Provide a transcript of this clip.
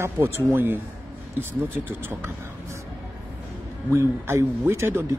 Airport wọn yẹn is nothing to talk about. I waited on the.